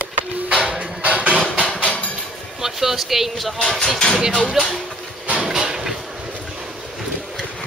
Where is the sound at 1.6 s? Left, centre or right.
Left.